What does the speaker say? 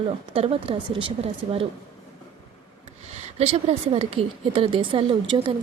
తర్వాత రాశి వృషభ రాశి వారు. వృషభ రాశి వారికి ఇతర దేశాల్లో ఉద్యోగానికి